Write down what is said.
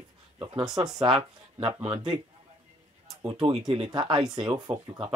Donk nan sans sa, n ap mande otorite Leta ayisyen yo fòk yo kapab.